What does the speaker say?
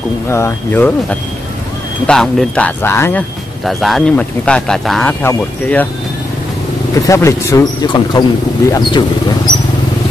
Cũng nhớ là chúng ta cũng nên trả giá nhé, trả giá nhưng mà chúng ta trả giá theo một cái phép lịch sự, chứ còn không cũng bị ăn chửi đấy.